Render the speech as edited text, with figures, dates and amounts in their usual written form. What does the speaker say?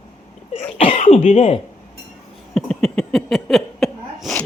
ઊભી રે.